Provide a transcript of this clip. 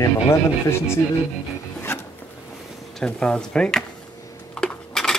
M11 efficiency vid, 10 pods of paint.